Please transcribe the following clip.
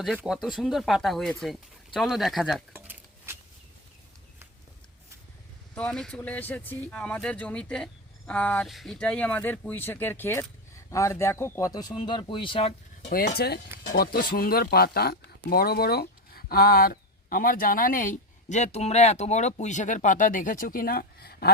যে কত সুন্দর পাতা হয়েছে, চলো দেখা যাক। তো আমি চলে এসেছি আমাদের জমিতে, আর এটাই আমাদের পুঁই শাকের ক্ষেত। আর দেখো কত সুন্দর পুঁই শাক হয়েছে, কত সুন্দর পাতা, বড় বড়। আর আমার জানা নেই যে তোমরা এত বড় পুঁই শাকের পাতা দেখেছো কি না।